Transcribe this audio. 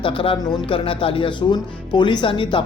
तक्रार नोंद करण्यात आली असून पोलिसांनी.